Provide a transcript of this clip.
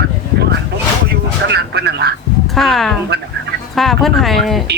ผมโทรอยู่สำนักเพิ่นนั่นล่ะ ค่ะ เพิ่นน่ะ ค่ะ เพิ่นให้